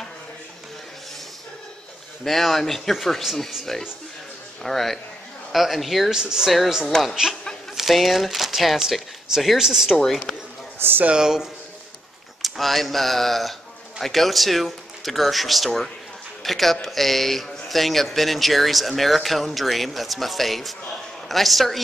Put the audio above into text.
Now I'm in your personal space. All right. Oh, and here's Sarah's lunch. Fantastic. So here's the story. So I go to the grocery store, pick up a thing of Ben & Jerry's Americone Dream. That's my fave. And I start